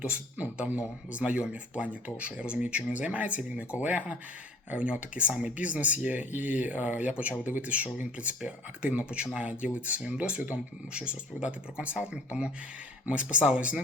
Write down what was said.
Досить, ну, давно знайомі в плані того, що я розумів, чим він займається, він мій колега, в нього такий самий бізнес є, і я почав дивитися, що він, в принципі, активно починає ділитися своїм досвідом, щось розповідати про консалтинг, тому ми списались з ним.